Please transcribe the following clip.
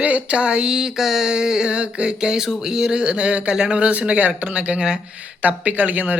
ചായി ഈ ഒരു കല്യാണ ബ്രദേഴ്സിന്റെ ക്യാരക്ടറിനൊക്കെ ഇങ്ങനെ തപ്പിക്കളിക്കുന്ന.